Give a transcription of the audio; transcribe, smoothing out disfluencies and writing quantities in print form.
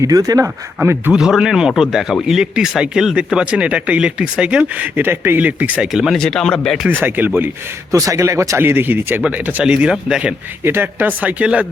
ভিডিওতে না আমি দু ধরনের মোটর দেখাবো। ইলেকট্রিক সাইকেল দেখতে পাচ্ছেন, এটা একটা ইলেকট্রিক সাইকেল, এটা একটা ইলেকট্রিক সাইকেল, মানে যেটা আমরা ব্যাটারি সাইকেল বলি। তো সাইকেল একবার চালিয়ে দেখিয়ে দিচ্ছি, একবার এটা চালিয়ে দিলাম, দেখেন এটা একটা সাইকেল।